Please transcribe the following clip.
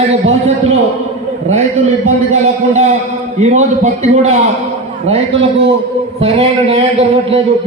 అలాగే భవిష్యత్తులో రైతులు ఇబ్బంది కలగకుండా ఈరోజు పత్తి కూడా రైతులకు సరైన న్యాయం జరగట్లేదు.